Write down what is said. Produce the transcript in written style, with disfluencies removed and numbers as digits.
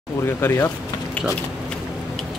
ಊರಿಗೆ કરી. ચાલો.